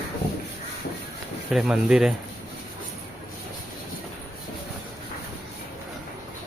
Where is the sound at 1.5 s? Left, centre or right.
Centre.